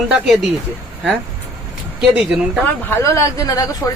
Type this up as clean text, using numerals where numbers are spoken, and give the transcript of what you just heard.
নুনটা কে দিয়েছে? হ্যাঁ, কে দিয়েছে নুনটা? আমার ভালো লাগছে না, দেখো শরীর।